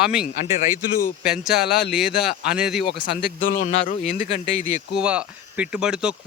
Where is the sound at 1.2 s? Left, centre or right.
Centre.